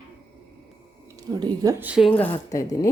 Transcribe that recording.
ನೋಡಿ, ಈಗ ಶೇಂಗಾ ಹಾಕ್ತಾಯಿದ್ದೀನಿ.